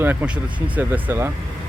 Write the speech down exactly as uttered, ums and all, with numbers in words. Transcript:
Jakąś rocznicę wesela.